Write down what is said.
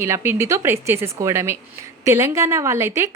ఇలా పిండితో ప్రెస్ చేసేసుకోవడమే. తెలంగాణ వాళ్ళైతే.